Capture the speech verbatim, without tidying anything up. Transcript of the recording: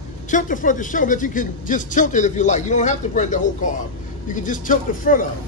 Tilt the front to show that you can just tilt it if you like. You don't have to bring the whole car up. You can just tilt the front up.